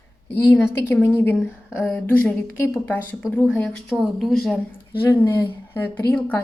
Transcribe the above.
І настільки мені він дуже рідкий, по-перше. По-друге, якщо дуже жирна тарілка.